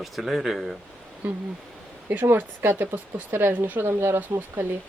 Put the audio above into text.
Артилерією. Угу. І що можете сказати по спостереженню, що там зараз москалі?